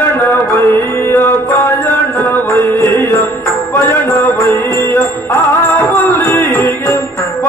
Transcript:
ಪಯಣವಯ್ಯ ಪಯಣವಯ್ಯ ಪಯಣವಯ್ಯ ಆವಲ್ಲಿಗೆ.